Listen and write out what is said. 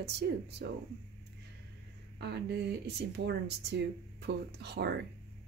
Too. So, and it's important to put her.